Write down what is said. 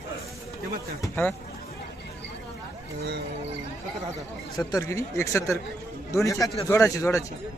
हा. 70,000. 70 किती? 170 दोन्हीची? जोडाची, जोडाची.